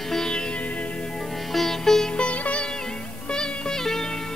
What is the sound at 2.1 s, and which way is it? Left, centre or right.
Music, left.